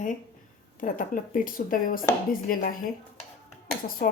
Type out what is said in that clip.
तर आता आपलं पीठसुद्धा व्यवस्थित भिजलेलं आहे, असा सॉफ्ट.